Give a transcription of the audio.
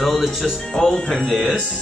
So let's just open this.